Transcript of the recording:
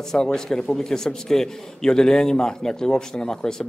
Vojske Republike Srpske i odjeljenjima, dakle u opštinama koje se